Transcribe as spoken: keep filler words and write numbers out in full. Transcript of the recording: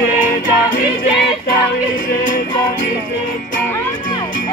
Vegeta, Vegeta, Vegeta, Vegeta.